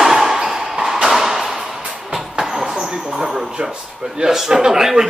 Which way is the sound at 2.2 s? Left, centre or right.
Centre.